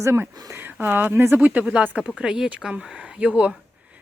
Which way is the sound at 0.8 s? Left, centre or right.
Right.